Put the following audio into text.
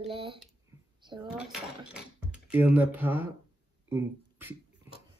C'est bon, ça. Il n'est pas un.